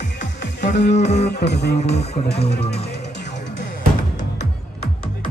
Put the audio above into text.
Kadaduru Kadaduru Kadaduru.